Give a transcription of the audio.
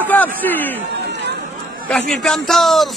FC Kashmir Panthers.